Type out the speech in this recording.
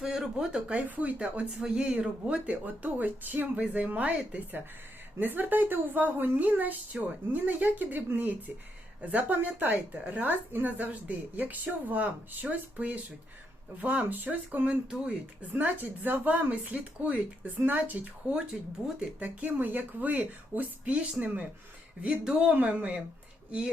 Свою роботу, кайфуйте від своєї роботи, від того, чим ви займаєтеся. Не звертайте увагу ні на що, ні на які дрібниці. Запам'ятайте раз і назавжди, якщо вам щось пишуть, вам щось коментують, значить, за вами слідкують, значить, хочуть бути такими, як ви, успішними, відомими. І